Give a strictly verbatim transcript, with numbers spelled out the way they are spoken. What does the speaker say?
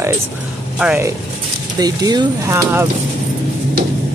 All right, they do have.